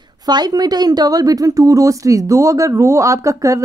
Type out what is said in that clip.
5 metre interval between two rows trees, दो अगर रो आपका कर